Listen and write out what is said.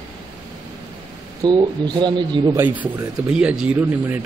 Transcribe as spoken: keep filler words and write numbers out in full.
तो दूसरा में zero by four है, तो भैया जीरो न्यूमरेटर।